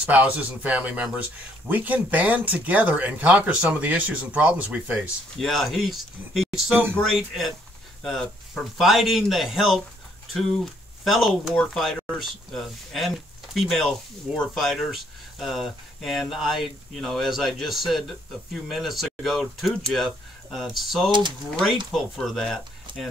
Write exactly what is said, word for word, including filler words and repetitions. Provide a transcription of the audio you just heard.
Spouses and family members, we can band together and conquer some of the issues and problems we face. Yeah, he's he's so great at uh, providing the help to fellow warfighters uh, and female warfighters. Uh, and I, you know, as I just said a few minutes ago to Jeff, uh, so grateful for that. And